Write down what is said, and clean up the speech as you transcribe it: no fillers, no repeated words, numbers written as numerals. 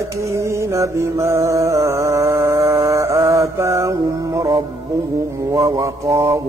فَاكِهِينَ بِمَا آتَاهُمْ رَبُّهُمْ وَوَقَاهُمْ.